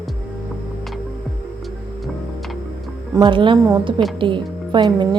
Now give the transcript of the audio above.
మరలా మూత పెట్టి 5 మినిట్స్.